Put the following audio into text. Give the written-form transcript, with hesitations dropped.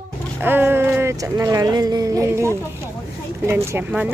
Chẳng là lên lên lên lên lên chém mà.